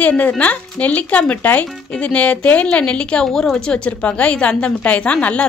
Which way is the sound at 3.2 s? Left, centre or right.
Centre.